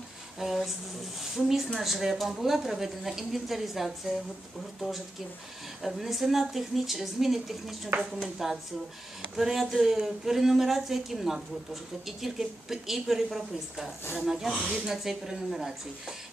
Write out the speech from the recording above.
Сумісно з ЖРЕПом була проведена інвентаризація гуртожитків, внесена зміни в технічну документацію, перенумерація кімнат в гуртожитках і перепрописка громадян згідно цієї перенумерації.